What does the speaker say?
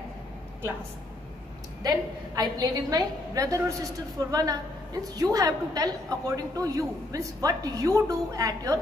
Class. Then I play with my brother or sister for 1 hour. Means you have to tell according to you, means what you do at your